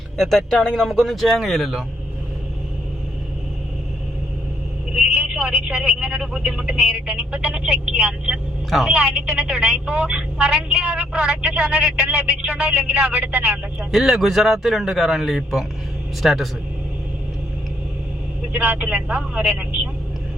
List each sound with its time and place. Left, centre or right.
0.2 s a man's voice: centre
5.1 s speech: centre
8.7 s a man's voice: centre; by 13.6 s right
13.9 s a man's voice: centre
18.5 s a woman's voice: right